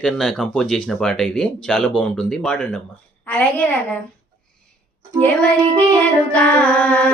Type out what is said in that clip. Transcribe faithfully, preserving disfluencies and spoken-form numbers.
కన్నా కంపోజ్ చేసిన పాట ఇది, చాలా బాగుంటుంది, పాడండి అమ్మా. అలాగే నాన్న. ఎవరికి ఎరుక.